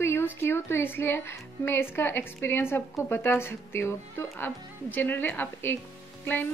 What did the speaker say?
Use की हूँ तो इसलिए मैं इसका एक्सपीरियंस आपको बता सकती हूँ। तो आप जनरली आप एक लाइन।